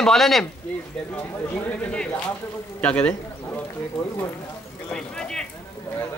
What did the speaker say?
Bowler name क्या कहते हैं?